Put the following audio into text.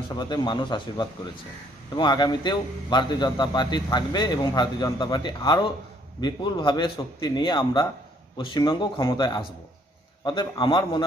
বিধানসভাতে মানুষ আশীর্বাদ করেছে এবং আগামীতেও ভারতীয় জনতা পার্টি থাকবে এবং ভারতীয় জনতা পার্টি আরও বিপুলভাবে শক্তি নিয়ে আমরা পশ্চিমবঙ্গ ক্ষমতায় আসব। অতএব আমার মনে